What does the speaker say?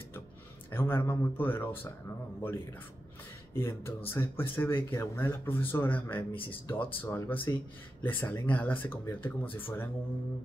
Esto es un arma muy poderosa, ¿no? Un bolígrafo. Y entonces pues se ve que a una de las profesoras, Mrs. Dodds o algo así, le salen alas, se convierte como si fuera en un